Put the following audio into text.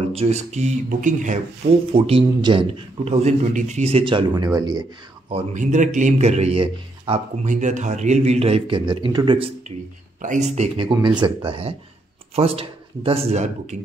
जो इसकी बुकिंग है वो 14 जैन 2023 से चालू होने वाली है। और महिंद्रा क्लेम कर रही है आपको Mahindra Thar rear wheel drive के अंदर इंट्रोडक्टरी प्राइस देखने को मिल सकता है फर्स्ट 10,000 बुकिंग।